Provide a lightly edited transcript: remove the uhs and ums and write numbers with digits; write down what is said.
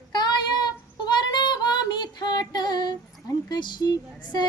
काय वर्णावा मी थाट अन कशी.